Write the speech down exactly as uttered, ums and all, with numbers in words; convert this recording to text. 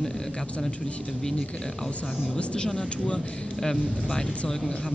Gab es da natürlich wenig Aussagen juristischer Natur. Ähm, beide Zeugen haben